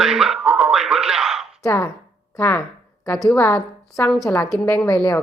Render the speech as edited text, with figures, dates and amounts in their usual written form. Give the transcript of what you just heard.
ได้เบิด ผมเอาไว้เบิดแล้ว จ้ะ ค่ะ ก็ถือว่าสั่งฉลากกินแบ่งไว้แล้ว